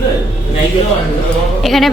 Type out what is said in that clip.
এখানে।